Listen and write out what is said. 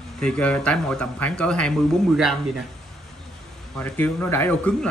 Thì tải mồi tầm khoảng cỡ 20-40 gram gì nè. Mà kêu nó để độ cứng.